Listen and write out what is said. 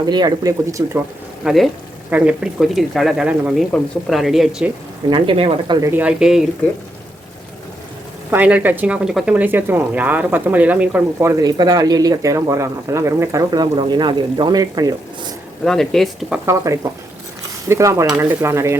அதுலேயே அடுப்புலேயே கொதிச்சு விட்டுருவோம். அது பாருங்க எப்படி கொதிக்குது தலை தலை. நம்ம மீன் குழம்பு சூப்பராக ரெடி ஆயிடுச்சு. நண்டுமே வதக்கல் ரெடி ஆகிட்டே இருக்குது. ஃபைனல் டச்சிங்காக கொஞ்சம் கொத்தமல்லி சேர்த்துருவோம். யாரும் கொத்தமல்லியெல்லாம் மீன் குழம்பு போடுறதில்லை. இப்போ தான் அள்ளி அள்ளி கத்தையெல்லாம் போடுறாங்க. அப்போல்லாம் வெறுமனே கருவேப்பிலை தான் போடுவாங்க. ஏன்னா அது டாமினேட் பண்ணிடும். அதான் அந்த டேஸ்ட் பக்காவாக கிடைக்கும். இதுக்கெல்லாம் போடலாம், நண்டுக்கெல்லாம் நிறைய.